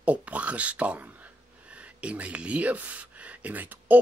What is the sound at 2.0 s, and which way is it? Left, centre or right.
Speech, right.